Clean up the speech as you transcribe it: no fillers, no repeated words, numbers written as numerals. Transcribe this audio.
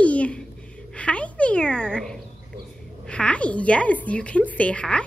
Hi there. Hi, yes, you can say hi.